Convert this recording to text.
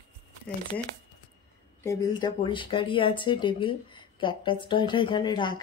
এই যে টেবিলটা পরিষ্কারই আছে, টেবিল ক্যাকটাসটা এটা এখানে রাখা।